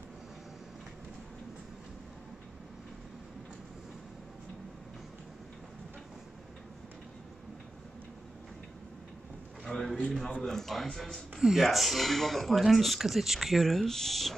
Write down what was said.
Are they leaving all the appliances? Yeah, so leave all the appliances. Buradan üst kata çıkıyoruz.